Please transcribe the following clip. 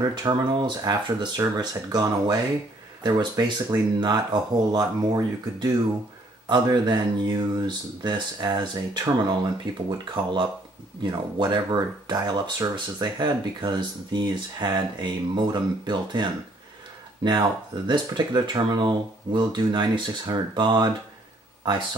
Terminals after the service had gone away. There was basically not a whole lot more you could do other than use this as a terminal, and people would call up, you know, whatever dial-up services they had because these had a modem built in. Now, this particular terminal will do 9600 baud. I saw